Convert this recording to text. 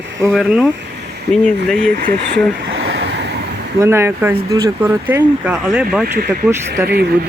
Поверну. Мені здається, що вона якась дуже коротенька, але бачу також старий будинок.